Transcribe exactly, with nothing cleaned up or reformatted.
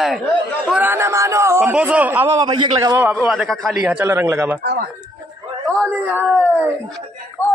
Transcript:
पुराना मानो। कंपोजो आवा आवा भैया के लगावा, आवा देखा खाली है, चल रंग लगावा। होली है।